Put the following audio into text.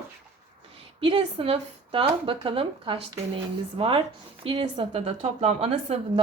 Birinci sınıfta bakalım kaç deneyimiz var. Birinci sınıfta da toplam ana sınıfında